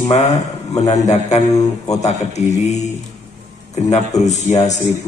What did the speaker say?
Menandakan Kota Kediri genap berusia